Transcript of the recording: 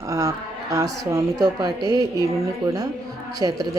ఆ స్వామితో పాటే ఈవిడ్ని కూడా క్షేత్ర.